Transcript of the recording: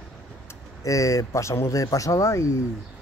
Pasamos de pasada y.